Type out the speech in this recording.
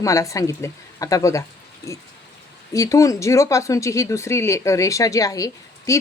तुम्हाला सांगितले. आता बघा, इथून झिरोपासूनची ही दुसरी रेषा जी आहे ती.